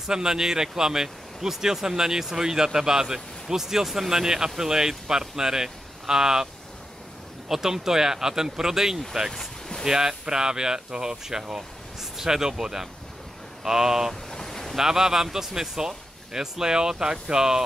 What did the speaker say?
Jsem na něj reklamy, pustil jsem na něj svoji databázi, pustil jsem na něj affiliate partnery a o tom to je. A ten prodejní text je právě toho všeho středobodem. Dává vám to smysl? Jestli jo, tak